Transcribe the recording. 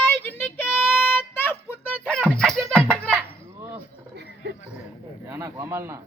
இன்னைக்கே தான் புத்தகம். ஏன்னா கோமால்னா.